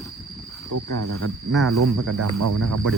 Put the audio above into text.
ตกกล้าแล้วก็หน้าล้มเพิ่นก็ดำเอานะครับบ่ได้